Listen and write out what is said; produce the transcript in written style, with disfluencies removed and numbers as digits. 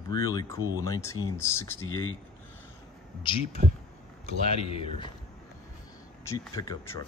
Really cool 1968 Jeep Gladiator. Jeep pickup truck.